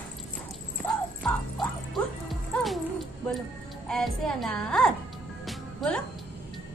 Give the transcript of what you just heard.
बोलो ऐसे अनार बोलो।